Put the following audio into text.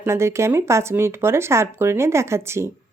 আপনাদেরকে আমি 5 মিনিট পরে সার্ভ করে নিয়ে দেখাচ্ছি।